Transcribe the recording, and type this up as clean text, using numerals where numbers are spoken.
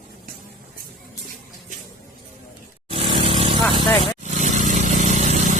Ah, teng.